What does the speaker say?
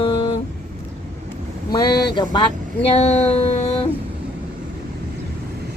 มือกับบักเยอ